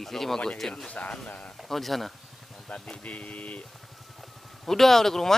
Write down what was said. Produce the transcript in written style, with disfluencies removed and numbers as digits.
Saya cuma goceng. Di sana. Oh, di sana. Yang tadi di Udah ke rumah.